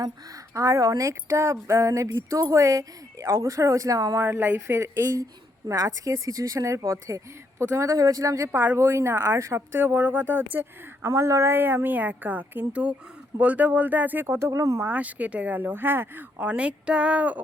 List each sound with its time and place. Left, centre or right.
0.0 s speech: right
4.7 s a woman's voice: right
5.2 s speech: right
8.5 s a woman's voice: right
9.4 s speech: right
9.7 s speech: right
11.0 s speech: right
11.5 s speech: right
14.5 s speech: right
14.8 s speech: right
16.5 s speech: centre